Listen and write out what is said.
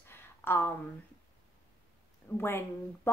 When